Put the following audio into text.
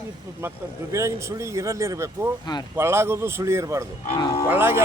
ಮತ್ತು ದುಬ್ಬಿನಾಗಿನ ಸುಳಿ ಇರಲ್ಲಿರಬೇಕು. ಹಾಂ ರೀ. ಕೊಳ್ಳಾಗೋದು ಸುಳಿ ಇರಬಾರ್ದು. ಕೊಳ್ಳಾಗ.